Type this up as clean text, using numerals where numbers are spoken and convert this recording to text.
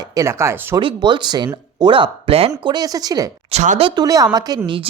এলাকায়। শরিক বলছেন, ওরা প্ল্যান করে এসেছিলেন, ছাদে তুলে আমাকে নিজে।